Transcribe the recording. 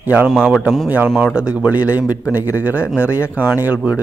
யாழ் மாவட்டமும் யாழ் மாவட்டத்துக்கு வெளியிலையும் விற்பனைக்கு இருக்கிற நிறைய காணிகள், வீடு.